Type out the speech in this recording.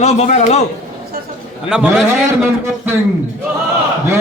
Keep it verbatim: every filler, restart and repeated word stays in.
Mobile hello. Johar Manmohan Singh.